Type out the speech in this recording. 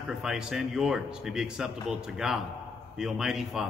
Sacrifice and yours may be acceptable to God, the Almighty Father.